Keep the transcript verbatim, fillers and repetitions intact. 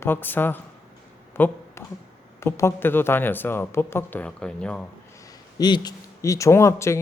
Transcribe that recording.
법학사, 법학, 법학대도 다녀서 법학도 했거든요. 이, 이 종합적인.